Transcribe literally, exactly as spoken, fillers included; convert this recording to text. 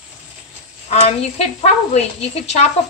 Um, you could probably, you could chop up